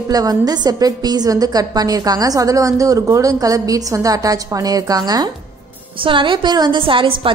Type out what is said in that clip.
வந்து separate piece வந்து cut பண்ணியிருக்காங்க. ஸோ அதில் வந்து ஒரு golden colour beads வந்து அட்டாச் பண்ணியிருக்காங்க. ஸோ நிறைய பேர் வந்து சாரீஸ்.